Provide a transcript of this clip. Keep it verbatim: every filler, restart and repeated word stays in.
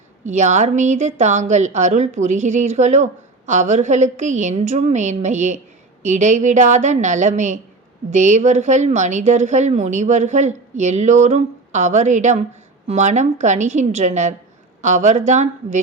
யார் மீது தாங்கள் அருள் புரிகிறீர்களோ அவர்களுக்கு என்றும் மேன்மையே, இடைவிடாத நலமே. தேவர்கள், மனிதர்கள், முனிவர்கள் எல்லோரும் அவரிடம் மனம் கனிகின்றனர். அவர்தான்.